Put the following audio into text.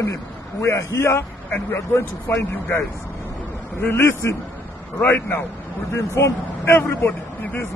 Him. We are here and we are going to find you guys. Release him right now. We've informed everybody in this.